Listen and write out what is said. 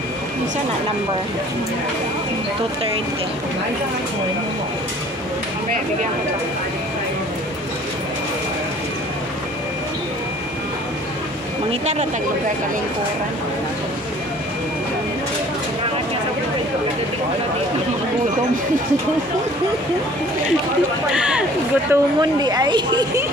Unsa na number? 230. Mamaya, bigyan ko pa. Mangita ra tag lugar kalingkuran. Gutom. Gutomon di ay.